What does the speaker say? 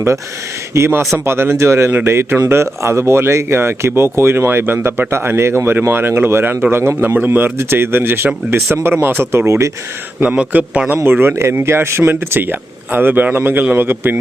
ഈ മാസം 15 വരെ അതിന് ഡേറ്റ് ഉണ്ട്. അതുപോലെ കിബോ കോയിനുമായി ബന്ധപ്പെട്ട അനേകം വരുമാനങ്ങൾ വരാൻ തുടങ്ങും. നമ്മൾ മെർജ് ചെയ്തതിന് ശേഷം ഡിസംബർ മാസത്തോടുകൂടി നമുക്ക് പണം മുഴുവൻ എൻകാഷ്മെൻറ്റ് ചെയ്യാം. അത് വേണമെങ്കിൽ നമുക്ക്.